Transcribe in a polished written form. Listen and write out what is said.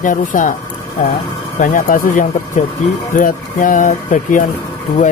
Rusak. Nah, banyak kasus yang terjadi, dratnya bagian dua.